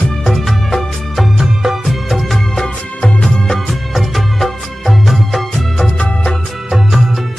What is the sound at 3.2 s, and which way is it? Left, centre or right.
Music of bollywood, centre.